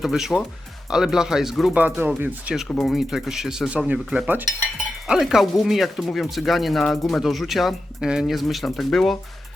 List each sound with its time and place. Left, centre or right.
0.0 s speech: centre
1.7 s speech: right
2.7 s speech: centre
3.7 s speech: centre